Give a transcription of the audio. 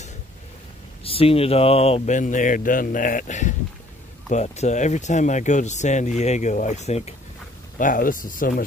Seen it all, been there, done that. But every time I go to San Diego, I think, wow, this is so much